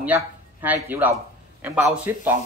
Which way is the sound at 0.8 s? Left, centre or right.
Centre.